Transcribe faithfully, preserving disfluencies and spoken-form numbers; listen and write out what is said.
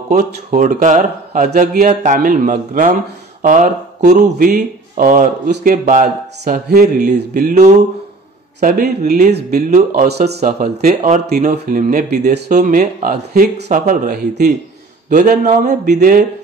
को छोड़कर अजगिया तमिल मग्रम और कुरुवी और उसके बाद सभी रिलीज बिल्लू सभी रिलीज बिल्लू औसत सफल थे और तीनों फिल्म ने विदेशों में अधिक सफल रही थी। दो हज़ार नौ में विदेश।